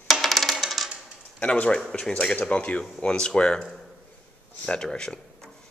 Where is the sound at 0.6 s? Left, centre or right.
Centre.